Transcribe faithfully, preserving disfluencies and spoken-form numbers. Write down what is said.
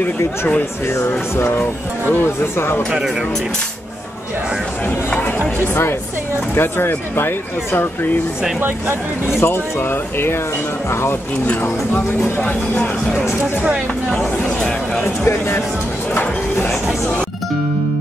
A good choice here, so. Oh, is this a jalapeno? Better to keep. All right, gotta try a bite of sour cream, Same. Like underneath salsa, and a jalapeno. That's where I'm now. It's goodness.